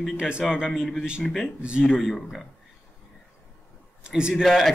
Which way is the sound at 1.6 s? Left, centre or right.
Centre.